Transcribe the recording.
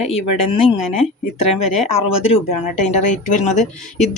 ഇവിടെ നിന്ന് ഇങ്ങനെ ഇത്രയും വരെ 60 രൂപയാണ് കേട്ടോ ഇതിന്റെ റേറ്റ് വരുന്നത്.